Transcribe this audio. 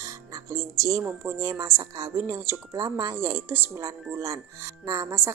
Nah, kelinci mempunyai masa kawin yang cukup lama, yaitu 9 bulan. Nah, masa